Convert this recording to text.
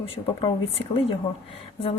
Що по праву відсікли його.